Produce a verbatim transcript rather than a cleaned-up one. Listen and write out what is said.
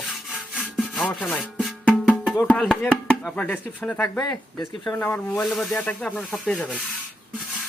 সমস্যা নাই। টোটাল হিসেব আপনার ডেসক্রিপশনে থাকবে, ডেসক্রিপশনে আমার মোবাইল নাম্বার দেওয়া থাকবে, আপনারা সব পেয়ে যাবেন।